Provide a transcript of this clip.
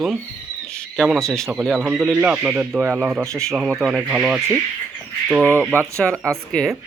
কেমন আছেন সকলে? আলহামদুলিল্লাহ, আপনাদের দোয়া আল্লাহর অশেষ রহমতে অনেক ভালো আছি। তো বাচ্চার আজকে